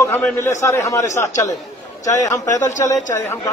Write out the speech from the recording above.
हमें मिले, सारे हमारे साथ चले, चाहे हम पैदल चले, चाहे हम।